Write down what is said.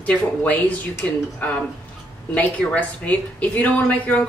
Different ways you can make your recipe. If you don't want to make your own